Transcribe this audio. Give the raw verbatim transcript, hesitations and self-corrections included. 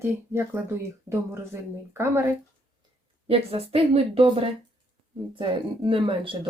Я кладу їх до морозильної камери. Як застигнуть добре, це не менше.